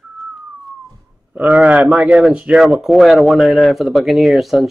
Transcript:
All right, Mike Evans, Gerald McCoy out of 199 for the Buccaneers.